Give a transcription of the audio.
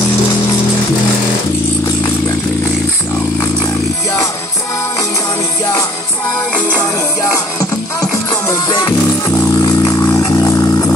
Turn me up, turn me up, turn me up. Come on, baby.